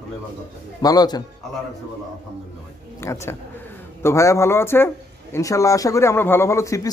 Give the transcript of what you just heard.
ভালো আছেন? আচ্ছা, তো ভাইয়া ভালো আছে ইনশাল্লাহ। আশা করি আমরা ভালো ভালো থ্রি পিস।